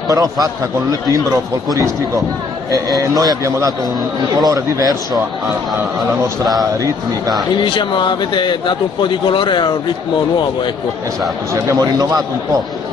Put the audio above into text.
Però fatta con il timbro folcloristico e noi abbiamo dato un colore diverso alla nostra ritmica. Quindi diciamo avete dato un po' di colore a un ritmo nuovo, ecco. Esatto, sì, abbiamo rinnovato un po'